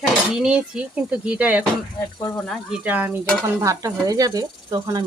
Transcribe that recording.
এখানে ঘি নিয়েছি, কিন্তু ঘিটা এখন অ্যাড করব না। ঘিটা আমি যখন ভাতটা হয়ে যাবে তখন আমি।